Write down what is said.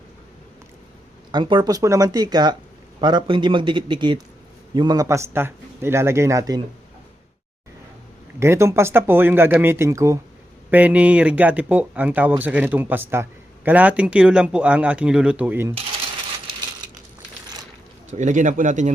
Ang purpose po ng mantika, para po hindi magdikit-dikit yung mga pasta na ilalagay natin. Ganitong pasta po yung gagamitin ko. Penne rigate po ang tawag sa ganitong pasta. Kalahating kilo lang po ang aking lulutuin. So ilagay na po natin yung